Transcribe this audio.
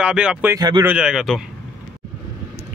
आपको एक हैबिट हो जाएगा तो।